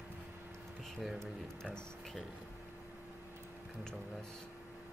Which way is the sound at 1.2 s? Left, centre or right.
Centre.